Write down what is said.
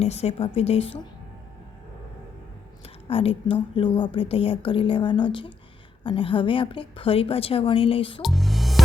Shape આપી દઈશું. આ રીતનો લુવો આપણે તૈયાર કરી લેવાનો છે અને હવે આપણે ફરી પાછા વણી લઈશું.